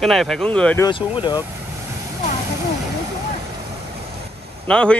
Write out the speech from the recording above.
Cái này phải có người đưa xuống mới được. Nói Huy.